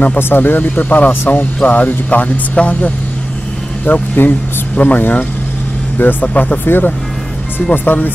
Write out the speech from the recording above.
Na passarela e preparação para a área de carga e descarga. É o que temos para amanhã desta quarta-feira. Se gostaram.